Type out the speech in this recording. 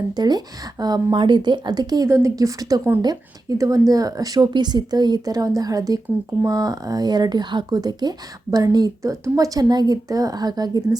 ಅಂತೇಳಿ ಮಾಡಿದ್ದೆ. ಅದಕ್ಕೆ ಇದೊಂದು ಗಿಫ್ಟ್ ತೊಗೊಂಡೆ. ಇದು ಒಂದು ಶೋ ಪೀಸ್ ಇತ್ತು. ಈ ಥರ ಒಂದು ಹಳದಿ ಕುಂಕುಮ ಎರಡು ಹಾಕೋದಕ್ಕೆ ಭರಣಿ ಇತ್ತು, ತುಂಬ ಚೆನ್ನಾಗಿತ್ತು. ಹಾಗಾಗಿ ಇದನ್ನು.